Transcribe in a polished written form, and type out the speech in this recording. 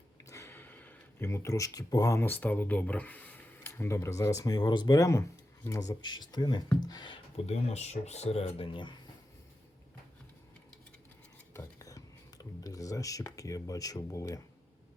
Йому трошки погано стало добре. Добре, зараз ми його розберемо на запчастини. Подивимося, що всередині. Так, тут десь защіпки, я бачив, були.